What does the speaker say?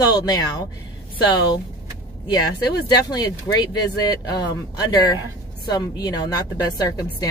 Old now. So yes, it was definitely a great visit under some, you know, not the best circumstances.